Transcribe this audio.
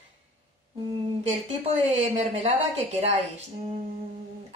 Del tipo de mermelada que queráis.